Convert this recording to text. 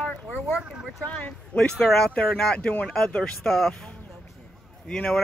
We're working. We're trying. At least they're out there not doing other stuff. You know what